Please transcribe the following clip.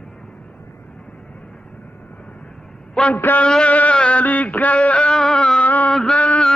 وكذلك أنزلنا.